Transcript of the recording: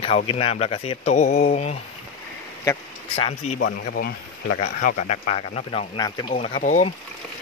ข้าวกินน้ำแล้วก็เสียตรง จัก3-4บ่อนครับผมแล้วก็เฮากับดักปลากันเนาะพี่น้องน้ำเต็มองค์นะครับผม